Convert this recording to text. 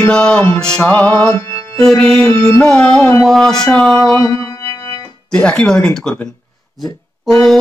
নাম সাদ, এরই নাম আশা। তো একইভাবে কিন্তু করবেন যে ও।